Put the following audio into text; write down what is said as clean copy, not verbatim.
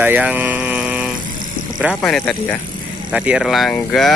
Yang berapa ini tadi ya? Tadi Erlangga,